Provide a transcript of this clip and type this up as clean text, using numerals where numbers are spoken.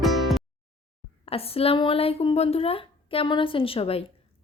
আসসালামু আলাইকুম বন্ধুরা, কেমন আছেন সবাই?